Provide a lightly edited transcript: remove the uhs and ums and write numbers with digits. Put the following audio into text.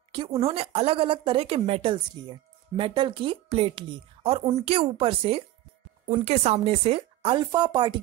कि उन्होंने अलग अलग तरह के मेटल्स लिए, मेटल की प्लेट ली और उनके ऊपर से, उनके सामने से अल्फा पार्टिकल।